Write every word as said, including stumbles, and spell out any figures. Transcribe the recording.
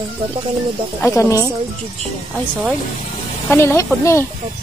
Papa kani mo dako. Ay, kani? Sword jud siya. Ay, sword. Kani lahi pod ni.